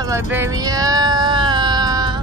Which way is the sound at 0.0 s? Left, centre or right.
Centre.